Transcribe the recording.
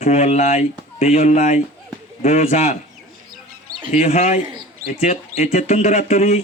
Puollai, beyollai, bojar. Hi hoi, ecchettun doratturi.